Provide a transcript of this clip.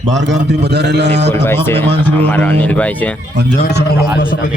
બહારગામથી પધારેલા તમામ વિપુલભાઈ છે, અમારા અનિલભાઈ છે. અંજાર સમૂહ લગ્ન સમિતિ.